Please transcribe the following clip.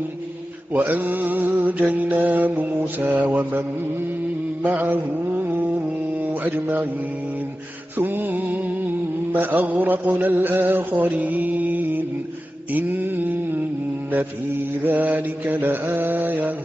وأنجينا موسى ومن معه أجمعين. ثم أغرقنا الآخرين. إن في ذلك لآية.